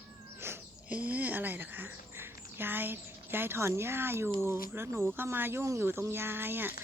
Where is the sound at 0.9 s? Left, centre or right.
Centre.